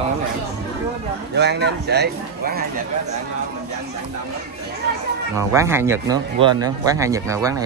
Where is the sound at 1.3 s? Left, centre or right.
Right.